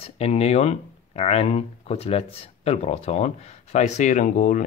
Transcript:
النيون عن كتلة البروتون، فيصير نقول.